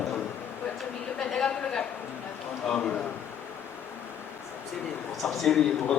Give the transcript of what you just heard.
కొంచెం ఇల్లు పెద్దగా కూడా కట్టుకుంటున్నారు. అవును మేడం. సబ్సిడీ. ఒక.